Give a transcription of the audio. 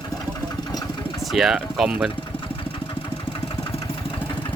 เสียกอมเพิ่น